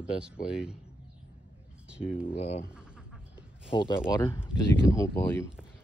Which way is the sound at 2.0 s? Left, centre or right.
Centre.